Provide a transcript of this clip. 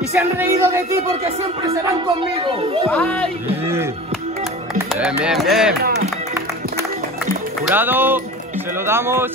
Y se han reído de ti porque siempre se van conmigo. ¡Ay! Bien, bien, bien. Jurado, se lo damos.